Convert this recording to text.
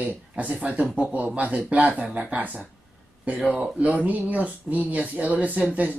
Hace falta un poco más de plata en la casa. Pero los niños, niñas y adolescentes.